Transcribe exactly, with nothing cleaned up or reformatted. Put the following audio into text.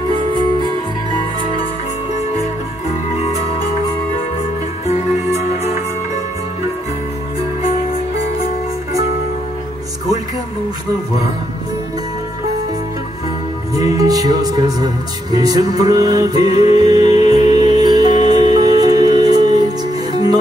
Сколько нужно вам мне еще сказать, песен пропеть? Но